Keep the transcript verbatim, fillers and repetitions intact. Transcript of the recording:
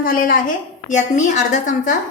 झालेलं आहे. यात मी अर्धा चमचा.